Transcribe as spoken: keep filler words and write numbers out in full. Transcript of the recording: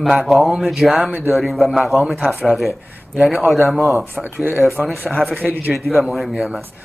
مقام جمع داریم و مقام تفرقه. یعنی آدما ف... توی عرفان حرف خیلی جدی و مهمی هم هست.